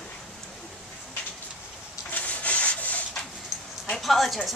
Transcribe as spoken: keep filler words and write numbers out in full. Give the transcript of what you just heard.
I apologize.